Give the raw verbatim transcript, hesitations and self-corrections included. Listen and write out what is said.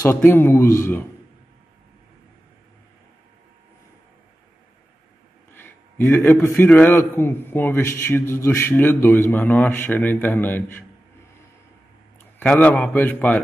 Só tem musa. E eu prefiro ela com, com o vestido do Chile dois, mas não achei na internet. Cada papel de parede.